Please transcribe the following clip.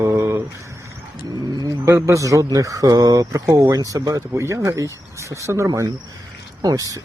Без жодних приховувань себе, типу, я гей, все нормально. Ось.